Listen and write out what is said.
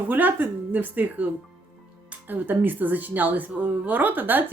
Гуляти, не встиг, там місто зачинялись ворота, да,